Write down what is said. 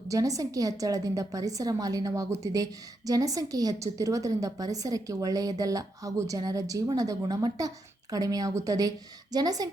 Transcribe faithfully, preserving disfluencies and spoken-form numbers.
ಜನಸಂಖ್ಯೆ ಹೆಚ್ಚಳದಿಂದ ಪರಿಸರ ಮಾಲಿನ್ಯವಾಗುತ್ತಿದೆ. ಜನಸಂಖ್ಯೆ ಹೆಚ್ಚುತ್ತಿರುವುದರಿಂದ ಪರಿಸರಕ್ಕೆ ಒಳ್ಳೆಯದಲ್ಲ ಹಾಗೂ ಜನರ ಜೀವನದ ಗುಣಮಟ್ಟ ಕಡಿಮೆಯಾಗುತ್ತದೆ. ಜನಸಂಖ್ಯೆ.